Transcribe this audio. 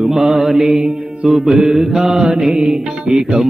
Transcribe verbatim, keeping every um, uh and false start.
റഹ്മാനേ സുബ്ഹാനേ ഇഹം.